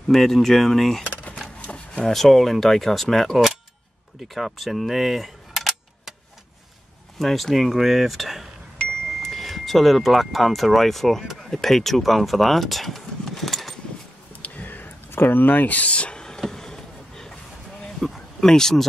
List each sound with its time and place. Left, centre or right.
0.1 s speech: centre
2.0 s speech: centre
7.2 s speech: centre
14.4 s a sound: left
15.0 s speech: left; by 16.3 s centre
16.4 s vehicle: centre
18.0 s speech: centre